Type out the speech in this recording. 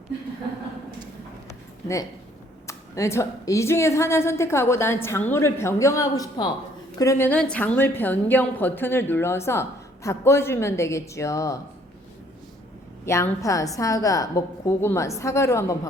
네. 네, 이 중에서 하나 선택하고 난 작물을 변경하고 싶어. 그러면은 작물 변경 버튼을 눌러서 바꿔주면 되겠죠. 양파, 사과, 뭐 고구마, 사과로 한번.